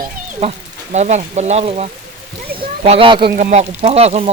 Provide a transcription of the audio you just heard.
పా, మరి లోపలికి పా. పొగాకు ఇంకా మాకు పొగాకు.